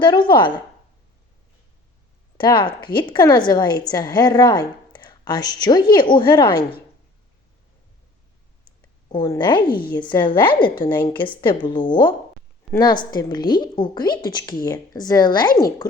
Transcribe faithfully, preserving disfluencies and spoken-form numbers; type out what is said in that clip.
Дарували? Так, квітка називається герань. А що є у герані? У неї є зелене тоненьке стебло. На стеблі у квіточки є зелені.